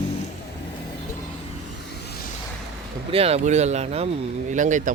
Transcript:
இப்படியான வீடுகள்லாம் இலங்கை.